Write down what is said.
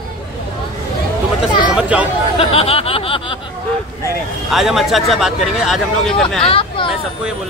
तो मतलब समझ जाओ। नहीं, आज हम अच्छा अच्छा बात करेंगे। आज हम लोग ये करने आए, मैं सबको ये बोलना।